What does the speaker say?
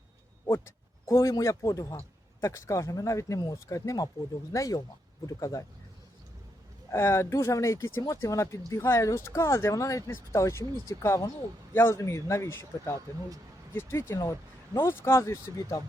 От коли моя подруга, так скажемо, я навіть не можу сказати, нема подруг, знайома, буду казати. Дуже в неї якісь емоції, вона підбігає, розказує, вона навіть не спитала, чи мені цікаво. Ну, я розумію, навіщо питати. Ну, дійсно, от, ну, розказуй собі там.